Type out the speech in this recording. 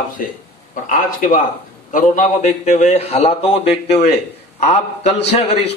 से। और आज के बाद कोरोना को देखते हुए, हालातों को देखते हुए, आप कल से अगर इस